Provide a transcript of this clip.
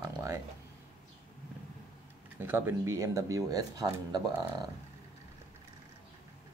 างไว้ นี่ก็เป็น BMW S 1000 RR.